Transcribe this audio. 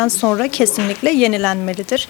Sonra kesinlikle yenilenmelidir.